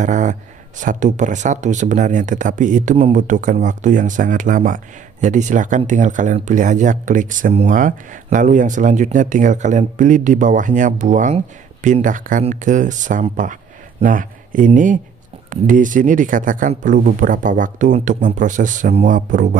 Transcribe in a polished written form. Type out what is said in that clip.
Satu persatu sebenarnya, tetapi itu membutuhkan waktu yang sangat lama. Jadi silahkan tinggal kalian pilih aja, klik semua. Lalu yang selanjutnya tinggal kalian pilih di bawahnya buang, pindahkan ke sampah. Nah, ini di sini dikatakan perlu beberapa waktu untuk memproses semua perubahan.